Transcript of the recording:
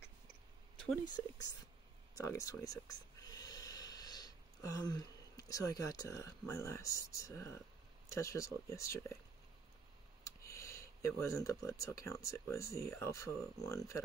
26th. It's August 26th. So I got my last test result yesterday. It wasn't the blood cell counts, it was the alpha-1.